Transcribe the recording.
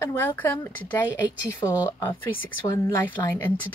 And welcome to day 84 of 361 Lifeline, and